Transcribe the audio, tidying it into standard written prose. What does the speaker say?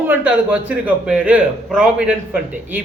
Government அதுக்கு வச்சிருக்க பேரு ப்ராவிடென்ட் ஃபண்ட்.